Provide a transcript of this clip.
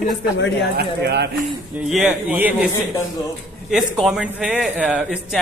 इसका वर्ड याद नहीं आ रहा। यार ये इस कमेंट से इस।